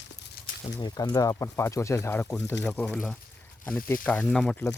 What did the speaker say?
पण एखादं आपण 5 वर्ष झाड कोणतं जगवलं आणि ते काढणं म्हटलं.